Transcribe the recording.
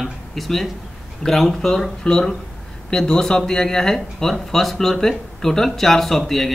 इसमें ground floor पे 2 shop दिया गया है और फर्स्ट फ्लोर पे टोटल 4 शॉप दिया गया।